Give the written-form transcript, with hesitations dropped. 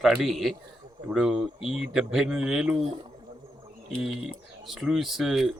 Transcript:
మాట్లాడి ఇప్పుడు ఈ 78,000 ఈ స్లూయిస్.